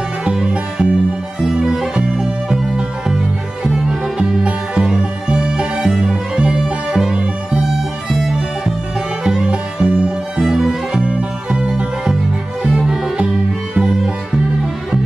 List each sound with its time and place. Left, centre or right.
0.2 s music: centre
10.4 s music: centre